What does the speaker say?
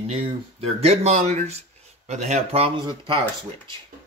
They're good monitors, but they have problems with the power switch.